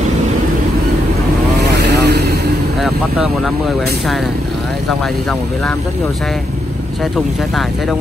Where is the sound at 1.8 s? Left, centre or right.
Right.